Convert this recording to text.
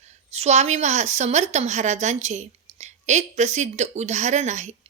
स्वामी समर्थ महाराजांचे एक प्रसिद्ध उदाहरण आहे.